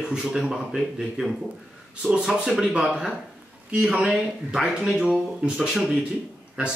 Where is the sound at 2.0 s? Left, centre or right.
Centre.